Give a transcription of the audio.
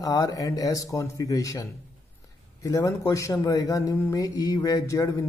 R and S configuration. 11 question रहेगा, निम्न में ई व जेड।